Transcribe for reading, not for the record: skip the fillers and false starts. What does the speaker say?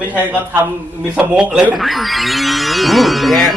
ไม่ใช่ก็ทำมี smoke เลย เป็นไง